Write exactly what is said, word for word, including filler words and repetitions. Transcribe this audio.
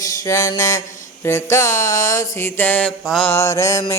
பிரகாசித பாரமே.